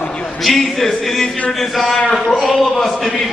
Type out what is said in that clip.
Jesus, it is your desire for all of us to be